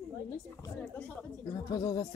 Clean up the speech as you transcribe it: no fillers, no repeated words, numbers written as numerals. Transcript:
Eh ben, pas dans un.